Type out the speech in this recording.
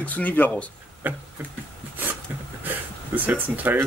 Kriegst du nie wieder raus. Das ist jetzt ein Teil.